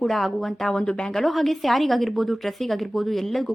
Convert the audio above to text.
ಕೂಡ ಆಗುವಂತಹ ಒಂದು ಬ್ಯಾಂಗಲು. ಹಾಗೆ ಸ್ಯಾರಿಗಾಗಿರ್ಬೋದು, ಡ್ರೆಸ್ಸಿಗಾಗಿರ್ಬೋದು, ಎಲ್ಲರಿಗೂ.